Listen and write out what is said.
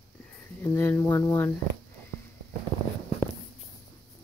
And then 1, 1.